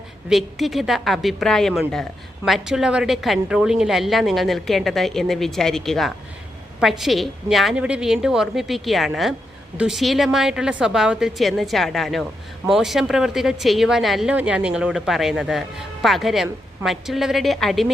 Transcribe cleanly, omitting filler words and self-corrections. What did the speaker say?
വ്യക്തിഗത അഭിപ്രായമുണ്ട്. മറ്റുള്ളവരുടെ കൺട്രോളിങ്ങിലല്ല നിങ്ങൾ നിൽക്കേണ്ടത് എന്ന് വിചാരിക്കുക. പക്ഷേ ഞാനിവിടെ വീണ്ടും ഓർമ്മിപ്പിക്കുകയാണ്, ദുശീലമായിട്ടുള്ള സ്വഭാവത്തിൽ ചെന്ന് ചാടാനോ മോശം പ്രവൃത്തികൾ ചെയ്യുവാനല്ലോ ഞാൻ നിങ്ങളോട് പറയുന്നത്. പകരം മറ്റുള്ളവരുടെ അടിമ.